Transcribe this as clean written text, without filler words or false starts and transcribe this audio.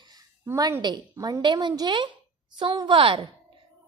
Monday. Monday म्हणजे सोमवार.